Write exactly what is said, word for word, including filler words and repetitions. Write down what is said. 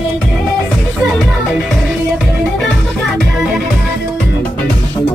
देसी।